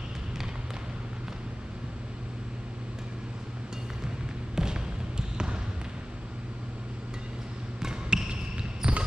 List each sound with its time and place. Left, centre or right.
4.6 s trickle: right
7.9 s basketball bounce: right